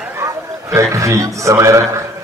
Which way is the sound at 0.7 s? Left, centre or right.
Right.